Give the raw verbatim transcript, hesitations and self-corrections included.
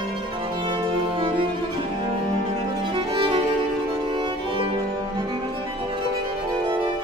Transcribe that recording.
(no speech)